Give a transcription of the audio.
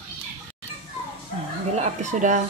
Nah, bila api sudah